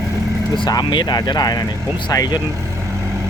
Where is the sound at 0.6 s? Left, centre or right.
Left.